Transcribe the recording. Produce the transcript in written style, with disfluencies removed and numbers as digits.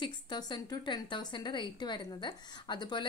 6,000 to 10,000 rate വരുന്നത്. അതുപോലെ.